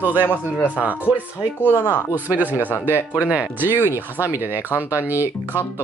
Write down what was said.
とうございます、ウルラさん。これ最高だな。おすすめです、皆さん。で、これね、自由にハサミでね、簡単にカット。